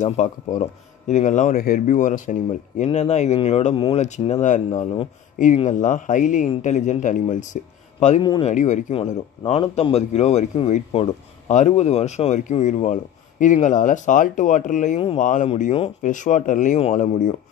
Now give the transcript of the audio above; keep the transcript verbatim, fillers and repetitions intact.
தான் பார்க்க போகிறோம். இதுங்கெல்லாம் ஒரு ஹெர்பிவோரஸ் அனிமல். என்ன தான் இதுங்களோட மூளை சின்னதாக இருந்தாலும் இதுங்கெல்லாம் highly intelligent animals. பதிமூணு அடி வரைக்கும் வளரும், நானூற்றம்பது கிலோ வரைக்கும் வெயிட் போடும், அறுபது வருஷம் வரைக்கும் உயிர் வாழும். இதுங்களால் சால்ட் வாட்டர்லேயும் வாழ முடியும், ஃப்ரெஷ் வாட்டர்லேயும் வாழ முடியும்.